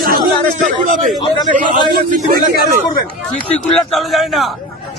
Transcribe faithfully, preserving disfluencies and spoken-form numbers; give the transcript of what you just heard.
সিদ্দিকুল্লাহ চলে যায় না।